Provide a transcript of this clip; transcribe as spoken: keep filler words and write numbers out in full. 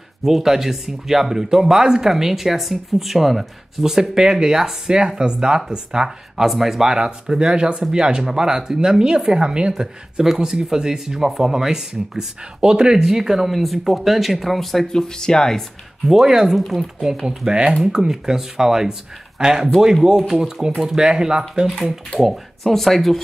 Voltar dia cinco de abril. Então, basicamente, é assim que funciona. Se você pega e acerta as datas, tá? As mais baratas para viajar, você viaja mais barato. E na minha ferramenta, você vai conseguir fazer isso de uma forma mais simples. Outra dica, não menos importante, é entrar nos sites oficiais. Voeazul ponto com ponto b r, nunca me canso de falar isso. É, voegol ponto com ponto b r, latam ponto com. São sites oficiais.